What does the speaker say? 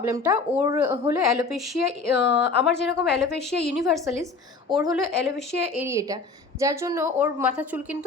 প্রবলেমটা ওর হলো অ্যালোপেশিয়া, আমার যেরকম অ্যালোপেশিয়া ইউনিভার্সালিস, ওর হলো অ্যালোপেশিয়া এরিয়েটা, যার জন্য ওর মাথার চুল কিন্তু।